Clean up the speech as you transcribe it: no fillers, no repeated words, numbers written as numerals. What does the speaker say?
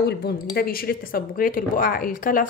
أو البني. ده بيشيل التصبغات، البقع، الكلف.